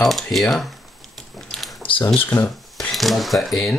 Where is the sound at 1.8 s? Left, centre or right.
Left.